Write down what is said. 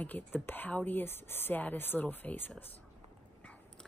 I get the poutiest, saddest little faces.